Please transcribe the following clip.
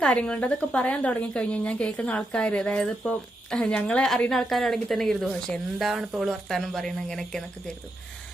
കാര്യങ്ങളുണ്ട്. അതൊക്കെ പറയാൻ തുടങ്ങിക്കഴിഞ്ഞാൽ ഞാൻ കേൾക്കുന്ന ആൾക്കാർ, അതായത് ഇപ്പോൾ ഞങ്ങളെ അറിയുന്ന ആൾക്കാരാണെങ്കിൽ തന്നെ കരുതും, പക്ഷെ എന്താണ് ഇപ്പോൾ അവള് വർത്താനം പറയണത് അങ്ങനെയൊക്കെ എന്നൊക്കെ കരുതും.